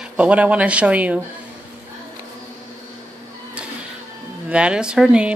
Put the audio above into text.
But what I want to show you, that is her name.